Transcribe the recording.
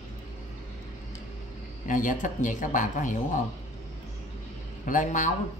Giải thích vậy các bạn có hiểu không? Lấy máu.